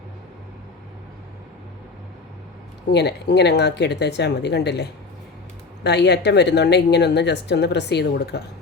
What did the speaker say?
ഇങ്ങനെ ഇങ്ങനെ അങ്ങാക്കി എടുത്തേച്ചാൽ മതി. കണ്ടില്ലേ? ഈ അറ്റം വരുന്നുണ്ടെങ്കിൽ ഇങ്ങനെ ഒന്ന് ജസ്റ്റ് ഒന്ന് പ്രസ് ചെയ്ത് കൊടുക്കുക.